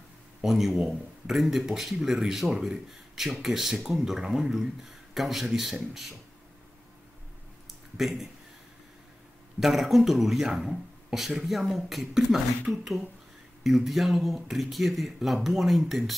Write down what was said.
Ogni uomo rende possibile risolvere ciò che, secondo Ramon Llull, causa dissenso. Bene, dal racconto lulliano osserviamo che prima di tutto il dialogo richiede la buona intenzione.